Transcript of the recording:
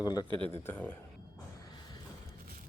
এগুলো কেটে দিতে হবে।